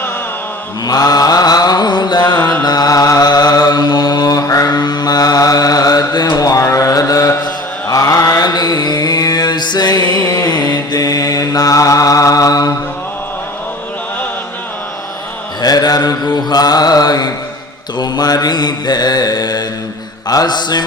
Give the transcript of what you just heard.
মাওলানা মুহাম্মদ ওয়া আলা আলি সাইয়্যিদিনা। হেরার গুহায় তোমারি দেন।